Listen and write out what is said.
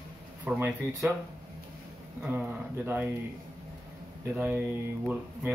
For my future, that I will.